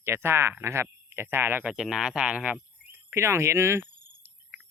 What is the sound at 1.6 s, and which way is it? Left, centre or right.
Speech, centre.